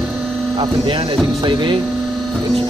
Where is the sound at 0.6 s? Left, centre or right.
Right.